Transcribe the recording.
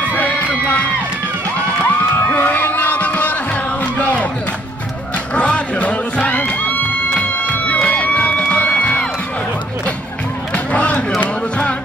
Friend of mine. You ain't nothing but a hound dog, crying all the time. You ain't nothing but a hound dog, crying all the time.